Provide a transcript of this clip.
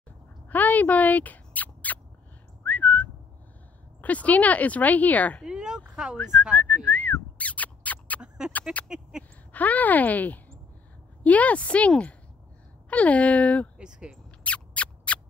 Hi, Mike. Christina is right here. Look how he's happy. Hi. Yes, sing. Hello. It's him.